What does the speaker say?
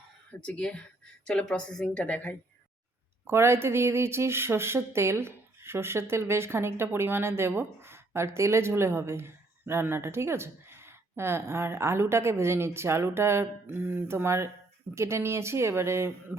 হচ্ছে গিয়ে চলো প্রসেসিংটা দেখাই। কড়াইতে দিয়ে দিয়েছি সর্ষের তেল। সর্ষের তেল বেশ খানিকটা পরিমাণে দেব, আর তেলে ঝোলে হবে রান্নাটা, ঠিক আছে? আর আলুটাকে ভেজে নিচ্ছি। আলুটা তোমার কেটে নিয়েছি, এবারে।